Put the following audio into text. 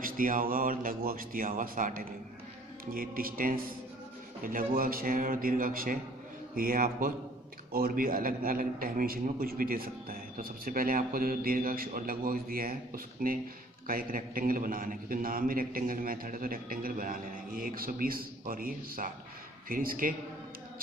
अक्ष दिया होगा और लघु अक्ष दिया होगा 60 mm। ये डिस्टेंस लघु अक्ष है और दीर्घ अक्ष है, ये आपको और भी अलग अलग डायमेंशन में कुछ भी दे सकता है। तो सबसे पहले आपको जो दीर्घ अक्ष और लघु अक्ष दिया है उसने का एक रेक्टेंगल बनाना है, क्योंकि नाम ही रेक्टेंगल मेथड है तो रेक्टेंगल बना लेना है। ये 120 और ये 60। फिर इसके